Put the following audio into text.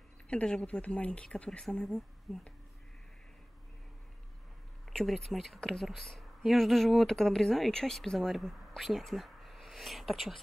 Я даже вот в этом маленький, который самый был. Вот. Чубрец, смотрите, как разросся. Я же даже его так обрезаю и чай себе завариваю. Вкуснятина. Так, что.